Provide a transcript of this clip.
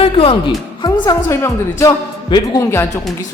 교환기 항상 설명드리죠. 외부 공기, 안쪽 공기.